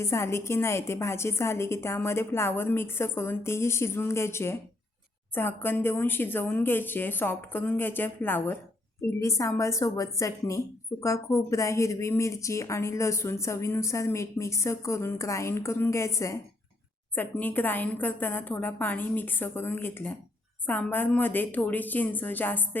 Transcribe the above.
झाली की नाही ते भाजी झाली की त्यामध्ये फ्लावर मिक्स करून तीही शिजवून घ्यायची आहे. झाकण देऊन शिजवून घ्यायची आहे, सॉफ्ट करून घ्यायचे आहे फ्लावर. इडली सांबारसोबत चटणी, सुका खोबरा, हिरवी मिरची आणि लसूण, चवीनुसार मीठ मिक्स करून ग्राइंड करून घ्यायचं आहे. चटणी ग्राइंड करताना थोडा पाणी मिक्स करून घेतलं आहे. सांबारमध्ये थोडी चिंच जास्त.